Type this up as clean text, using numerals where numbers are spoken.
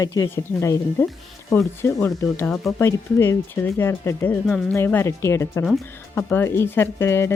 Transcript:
മാറ്റി വെച്ചിട്ടുണ്ടായിരുന്നത് ഒടിച്ച് കൊടുത്തു കേട്ടോ. അപ്പോൾ പരിപ്പ് വേവിച്ചത് ചേർത്തിട്ട് നന്നായി വരട്ടിയെടുക്കണം. അപ്പോൾ ഈ ശർക്കരയുടെ